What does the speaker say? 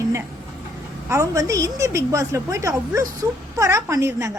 என்ன, அவங்க வந்து ஹிந்தி பிக் பாஸில் போயிட்டு அவ்வளோ சூப்பராக பண்ணியிருந்தாங்க.